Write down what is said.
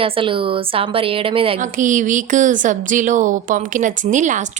అసలు సాంబార్ వేయడమే. నాకు ఈ వీక్ సబ్జీలో పంకిన్ వచ్చింది. లాస్ట్.